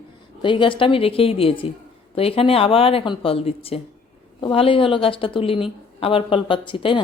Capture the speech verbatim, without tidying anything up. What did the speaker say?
তো এই গাছটা আমি রেখেই দিয়েছি। তো এখানে আবার এখন ফল দিচ্ছে। তো ভালোই হলো গাছটা তুলিনি, আবার ফল পাচ্ছি, তাই না?